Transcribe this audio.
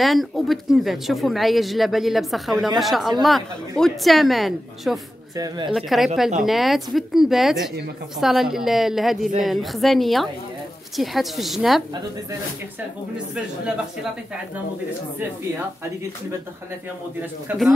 وبالتنبات. شوفوا معايا الجلابه اللي لابسه خوله ما شاء الله، والثمن شوف الكريبه البنات بالتنبات في صاله هذه المخزنيه، فتيحات في الجناب. هادو ديزاينات كيختلفوا. بالنسبة للجلابه أختي لطيفة عندنا موديلات بزاف فيها، هذه ديال التنبات دخلنا فيها موديلات.